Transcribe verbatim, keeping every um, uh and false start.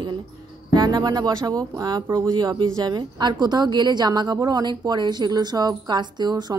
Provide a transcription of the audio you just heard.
গেলে রান্না বান্না বসাবো, প্রভুজি অফিস যাবে। আর কোথাও গেলে জামা কাপড়ও অনেক পরে, সেগুলো সব কাচতেও।